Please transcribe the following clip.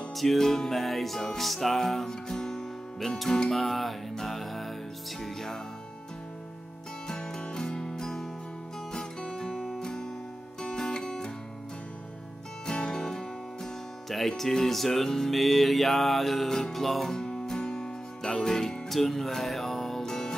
Je mij zag staan, ben toen maar naar huis gegaan. Tijd is een meerjarenplan, daar weten wij allemaal.